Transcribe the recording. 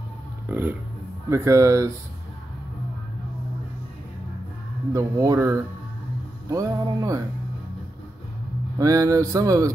Because the water, well, I don't know. I mean, I know some of it's